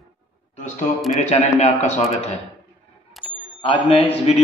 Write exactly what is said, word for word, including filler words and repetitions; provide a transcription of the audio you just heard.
दोस्तों, मेरे चैनल में आपका स्वागत है। आज मैं इस वीडियो।